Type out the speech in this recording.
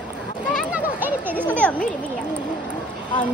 Okay, I'm not gonna edit this. This is gonna be a music video.